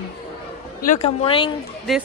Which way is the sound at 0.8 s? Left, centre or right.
Left.